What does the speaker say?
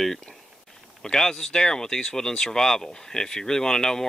Well guys, this is Darren with East Woodland Survival. If you really want to know more